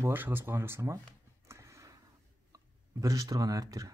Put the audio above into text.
Болар, шатасып қалған жоқсыздар ма? Бірінші тұрған әріптер.